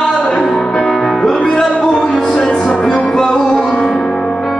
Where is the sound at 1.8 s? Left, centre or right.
Left.